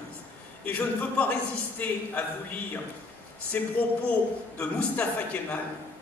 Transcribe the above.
Et je ne peux pas résister à vous lire ces propos de Mustafa Kemal.